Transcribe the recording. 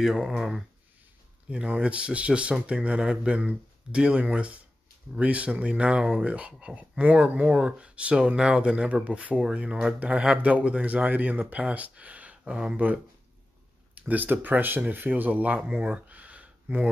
You know, it's just something that I've been dealing with recently now, more so now than ever before. You know, I have dealt with anxiety in the past, but this depression, it feels a lot more